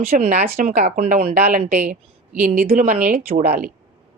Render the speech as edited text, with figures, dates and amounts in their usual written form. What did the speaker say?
వంశం నాశనం కాకుండా ఉండాలంటే ఈ నిధులు మనల్ని చూడాలి.